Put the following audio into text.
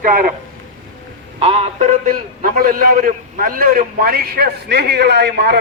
നമസ്കാരം. അത്തരത്തിൽ നമ്മളെല്ലാവരും നല്ലൊരു മനുഷ്യ സ്നേഹികളായി മാറണം.